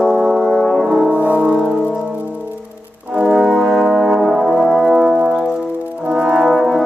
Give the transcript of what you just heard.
(no speech)